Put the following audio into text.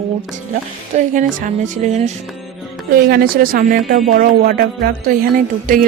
উঠছিল। তো এখানে সামনে ছিল, এখানে ছিল সামনে একটা বড় ওয়াটার পার্ক। তো এখানে ঢুকতে গেলে।